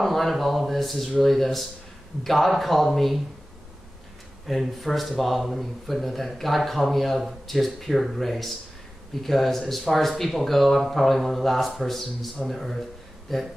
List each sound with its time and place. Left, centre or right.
0.0 s speech: centre
4.5 s speech: centre